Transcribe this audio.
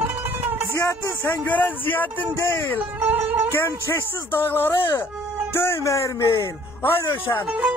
Ziyəddin sən görən Ziyəddin deyil. Qəmkeşsiz dağları döyməyir meyl. Ay Rövşən.